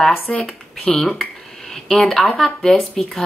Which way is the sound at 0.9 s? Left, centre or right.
Centre.